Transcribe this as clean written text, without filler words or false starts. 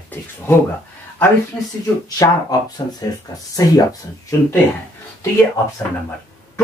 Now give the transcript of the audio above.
होगा। अब इसमें से जो चार ऑप्शन है उसका सही ऑप्शन चुनते हैं तो ये ऑप्शन नंबर 2।